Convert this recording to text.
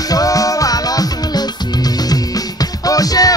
Tó wà lọ́tún lósì. Ó ṣé.